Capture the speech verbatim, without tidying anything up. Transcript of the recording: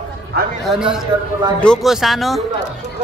अनि डोको सानो।